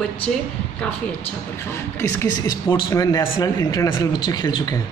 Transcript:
बच्चे काफ़ी अच्छा परफॉर्म कर। किस किस स्पोर्ट्स में नेशनल इंटरनेशनल बच्चे खेल चुके हैं?